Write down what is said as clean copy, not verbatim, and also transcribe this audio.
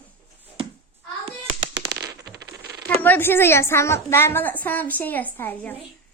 Aldım. Ben böyle bir şey söyleyeceğim. Ben sana bir şey göstereceğim.